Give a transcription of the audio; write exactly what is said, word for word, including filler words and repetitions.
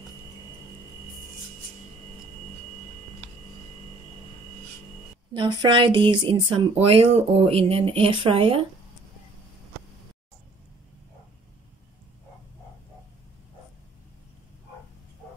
Now fry these in some oil or in an air fryer.